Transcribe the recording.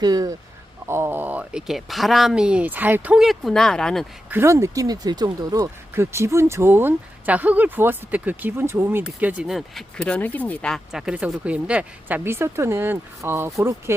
이렇게 바람이 잘 통했구나라는 그런 느낌이 들 정도로 그 기분 좋은, 자, 흙을 부었을 때 그 기분 좋음이 느껴지는 그런 흙입니다. 자, 그래서 우리 고객님들, 자, 미소토는 그렇게.